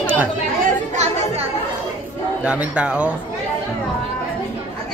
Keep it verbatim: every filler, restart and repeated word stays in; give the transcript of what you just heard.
Ah. Daming tao.